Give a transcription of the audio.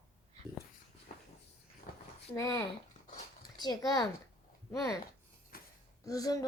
네, 지금은 무슨